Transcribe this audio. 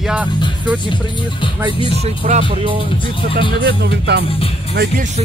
Я сьогодні приніс найбільший прапор, його звідси там не видно, він там. Найбільший.